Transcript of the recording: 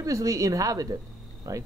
Previously inhabited, right?